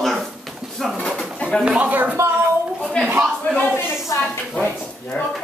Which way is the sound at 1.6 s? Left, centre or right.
Centre.